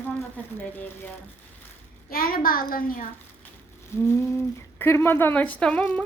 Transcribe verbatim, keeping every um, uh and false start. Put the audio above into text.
Telefonla takılıyor diye biliyorum. Yani bağlanıyor. Hmm, kırmadan aç, tamam mı?